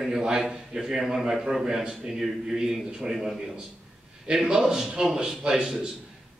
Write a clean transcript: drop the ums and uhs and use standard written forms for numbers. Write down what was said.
In your life if you're in one of my programs and you're eating the 21 meals. In most homeless places,